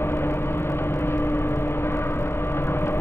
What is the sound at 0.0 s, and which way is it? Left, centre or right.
Vehicle, left.